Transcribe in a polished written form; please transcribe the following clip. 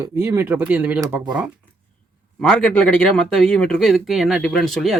View மீட்டரை பற்றி இந்த வீடியோவில் பார்க்க போகிறோம். மார்க்கெட்டில் கிடைக்கிற மற்ற வியூ மீட்டருக்கும் இதுக்கும் என்ன டிஃப்ரென்ஸ் சொல்லி.